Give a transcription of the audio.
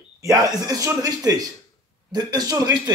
Ja, es ist schon richtig. Das ist schon richtig.